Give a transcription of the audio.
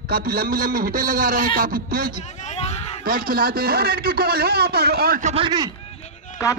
काफी लंबी लंबी हिटें लगा रहे हैं, काफी तेज बैट चलाते हैं। रन की कॉल है वहां पर और सफल भी। काफी।